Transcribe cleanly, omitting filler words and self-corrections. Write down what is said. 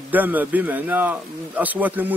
خدامه، بمعنى الأصوات.